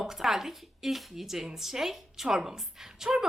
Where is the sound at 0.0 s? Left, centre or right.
Centre.